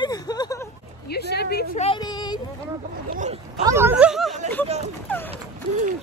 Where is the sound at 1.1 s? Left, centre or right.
Left.